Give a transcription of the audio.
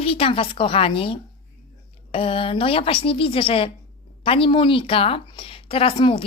Witam Was, kochani. No ja właśnie widzę, że pani Monika teraz mówi,